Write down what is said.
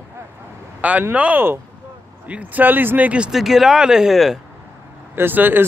I know. You can tell these niggas to get out of here. It's